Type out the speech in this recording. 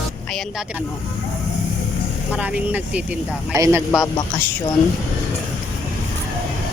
Ayan, dati ano, maraming nagtitinda. Ay nagbabakasyon.